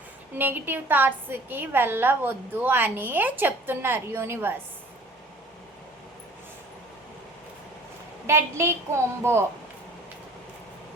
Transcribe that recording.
Negative థాట్స్కి వెళ్ళవద్దు అని చెప్తున్నారు universe. Deadly combo.